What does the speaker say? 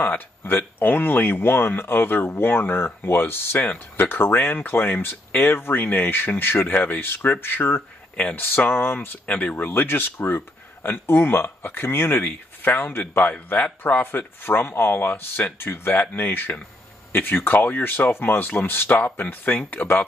That only one other warner was sent. The Quran claims every nation should have a scripture and psalms and a religious group, an ummah, a community founded by that prophet from Allah sent to that nation. If you call yourself Muslim, stop and think about